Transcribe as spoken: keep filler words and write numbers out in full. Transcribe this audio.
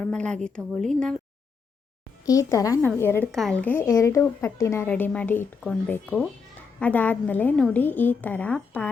ನಾರ್ಮಲಾಗಿ ತೊಗೊಳ್ಳಿ. ನಾವು ಈ ಥರ ನಾವು ಎರಡು ಕಾಲಿಗೆ ಎರಡು ಪಟ್ಟಿನ ರೆಡಿ ಮಾಡಿ ಇಟ್ಕೊಳ್ಬೇಕು. ಅದಾದಮೇಲೆ ನೋಡಿ, ಈ ಥರ.